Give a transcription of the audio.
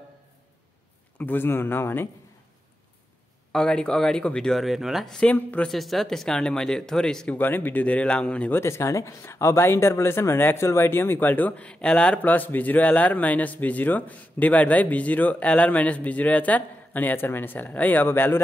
बुझ्नुहुन्न भने अगाडिको अगाडिको भिडियोहरू हेर्नु होला, सेम प्रोसेस छ। त्यस कारणले मैले थोरै स्किप गरेँ, भिडियो धेरै लामो हुने भयो त्यस कारणले। अब बाई इन्टरपोलेसन भनेर actual by TM equal to LR plus V0 LR minus V0 divide by V0 LR minus V0 HR अनि HR minus LR है। अब भ्यालु।